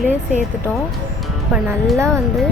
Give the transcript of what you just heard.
சேர்த்துட்டோம். இப்போ நல்லா வந்து.